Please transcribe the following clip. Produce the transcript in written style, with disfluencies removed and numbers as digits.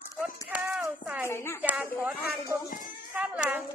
คดข้าวใส่จานขอทานคนข้างหลัง